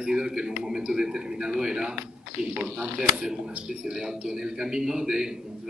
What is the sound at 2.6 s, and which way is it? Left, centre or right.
Speech, right.